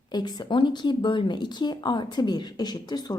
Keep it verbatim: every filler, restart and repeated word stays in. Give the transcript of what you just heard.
Eksi on iki bölme iki artı bir eşittir soru.